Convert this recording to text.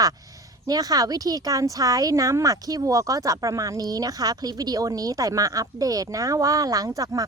เนี่ยค่ะ วิธีการใช้น้ำหมักขี้วัวก็จะประมาณนี้นะคะ คลิปวิดีโอนี้แต่มาอัปเดตนะว่าหลังจากหมัก